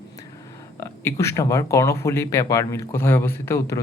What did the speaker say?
21 নম্বর, Karnaphuli paper mill কোথায় অবস্থিত? উত্তর।